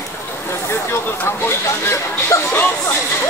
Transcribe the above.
Geç yoldur, 3번.